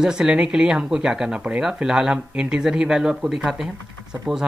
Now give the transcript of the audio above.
से लेने के लिए हमको क्या करना पड़ेगा, फिलहाल हम इंटीजर ही वैल्यू आपको दिखाते हैं। सपोज।